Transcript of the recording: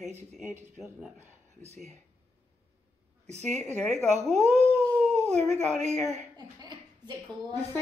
Patience, the energy's building up. Let me see. You see it? There you go. Ooh, here we go to here. Is it cool? You see?